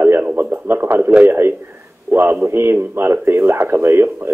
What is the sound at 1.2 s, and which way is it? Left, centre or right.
Speech, right.